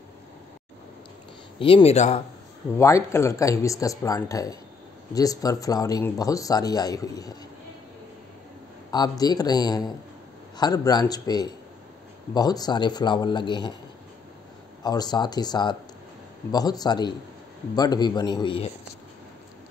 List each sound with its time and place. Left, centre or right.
1.6 s speech: centre
2.8 s speech: centre
8.9 s speech: centre
14.8 s speech: centre